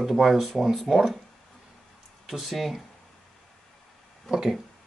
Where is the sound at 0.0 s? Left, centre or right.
Centre.